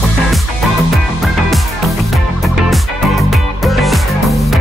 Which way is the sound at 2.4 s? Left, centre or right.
Centre.